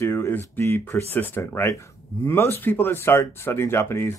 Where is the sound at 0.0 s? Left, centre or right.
Left.